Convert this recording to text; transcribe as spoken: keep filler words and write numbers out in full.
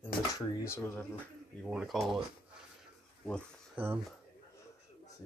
In the trees or whatever you want to call it with him.